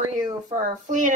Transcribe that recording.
You for flea and